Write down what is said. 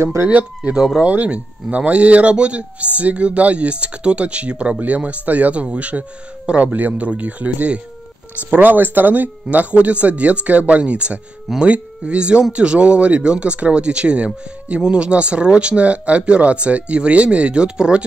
Всем привет и доброго времени! На моей работе всегда есть кто-то, чьи проблемы стоят выше проблем других людей. С правой стороны находится детская больница. Мы везем тяжелого ребенка с кровотечением. Ему нужна срочная операция, и время идет против.